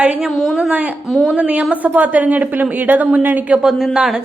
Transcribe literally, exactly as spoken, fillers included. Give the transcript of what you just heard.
കഴിഞ്ഞ മൂന്ന് നയ- മൂന്ന് നിയമസഭാ തെരഞ്ഞെടുപ്പിലും ഇടതു മുന്നണിക്കൊപ്പം നിന്നാണ്.